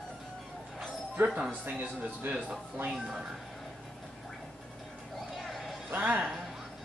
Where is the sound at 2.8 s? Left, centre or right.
Centre.